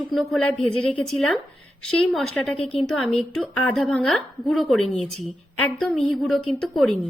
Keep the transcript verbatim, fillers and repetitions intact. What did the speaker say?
শুকনো খোলায় ভেজে রেখেছিলাম, সেই মশলাটাকে কিন্তু আমি একটু আধা ভাঙা গুঁড়ো করে নিয়েছি, একদম মিহি গুঁড়ো কিন্তু করিনি।